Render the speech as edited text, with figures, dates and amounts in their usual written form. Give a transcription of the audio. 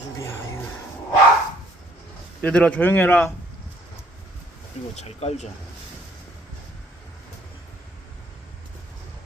준비야, 이거. 얘들아, 조용해라. 이거 잘 깔자.